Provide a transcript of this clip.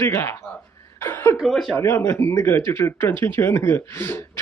这个啊，跟我想象的那个就是转圈圈那个。